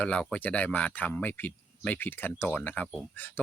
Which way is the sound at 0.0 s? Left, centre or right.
Centre.